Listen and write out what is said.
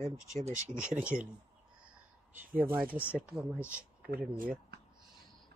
Ben biçiyorum, eşki geri geliyor. Şuraya maydanoz serptim ama hiç görünmüyor.